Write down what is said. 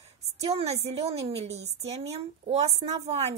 с темно-зелеными листьями. У основания